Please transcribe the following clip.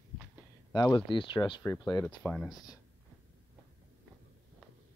That was de-stress free play at its finest.